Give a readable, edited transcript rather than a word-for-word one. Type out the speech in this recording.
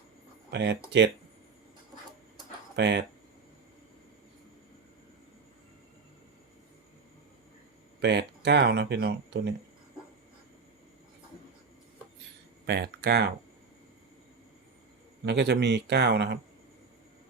87 8 89นะพี่น้องตัวนี้89แล้วก็จะมี9นะครับ